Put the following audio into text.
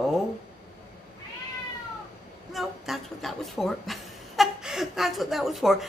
No, that's what that was for. That's what that was for.